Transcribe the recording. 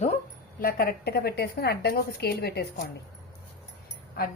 ఇలా కరెక్ట్గా పెట్టేసుకుని అడ్డంగా ఒక స్కేల్ పెట్టేసుకోండి.